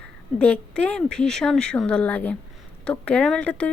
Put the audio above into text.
দেখতে ভীষণ সুন্দর লাগে। তো ক্যারামেলটা তৈরি।